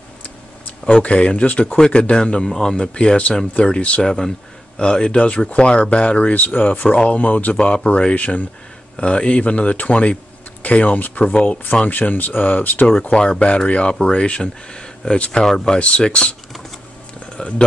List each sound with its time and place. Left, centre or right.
0.8 s speech: left
11.3 s speech: left
11.9 s speech: left
13.0 s speech: centre
15.8 s speech: left
17.4 s speech: left